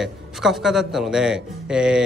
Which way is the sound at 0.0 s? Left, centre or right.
Centre.